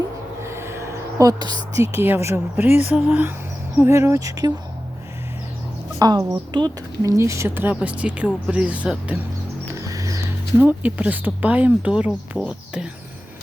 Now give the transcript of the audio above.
От стільки я вже обрізала огірочків. А отут мені ще треба стільки обрізати. Ну і приступаємо до роботи.